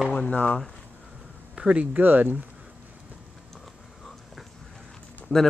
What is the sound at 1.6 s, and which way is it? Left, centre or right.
Speech, centre.